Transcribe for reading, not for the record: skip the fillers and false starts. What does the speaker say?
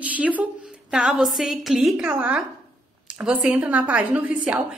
Tá? Você clica lá, você entra na página oficial.